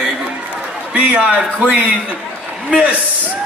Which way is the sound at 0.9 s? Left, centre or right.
Right.